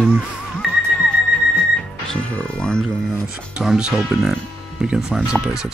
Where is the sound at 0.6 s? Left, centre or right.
Centre.